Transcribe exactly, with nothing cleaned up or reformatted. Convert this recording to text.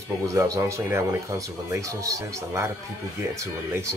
What was up? So I'm saying that when it comes to relationships, a lot of people get into relationships.